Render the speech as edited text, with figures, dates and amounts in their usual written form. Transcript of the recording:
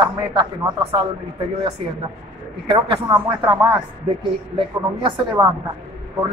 Las metas que nos ha trazado el Ministerio de Hacienda, y creo que es una muestra más de que la economía se levanta por